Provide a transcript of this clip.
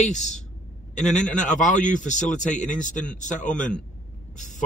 In an internet of value facilitating instant settlement.